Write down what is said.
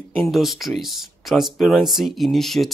Industries Transparency Initiative.